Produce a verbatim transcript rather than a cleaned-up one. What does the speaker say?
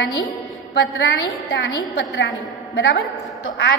તાની પતરાણી, તાની પતરાણી, બરાબર? તો આ.